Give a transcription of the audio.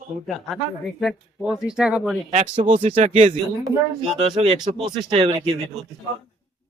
25 টাকা পড়ে। 125 টাকা কেজি। দর্শক, 125 টাকা করে কেজি বলতেছে।